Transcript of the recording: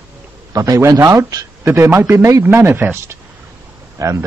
But they went out that they might be made manifest, and